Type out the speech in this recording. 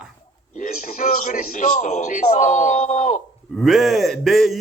예수 그리스도. 왜 내